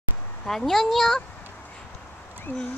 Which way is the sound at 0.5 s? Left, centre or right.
Centre.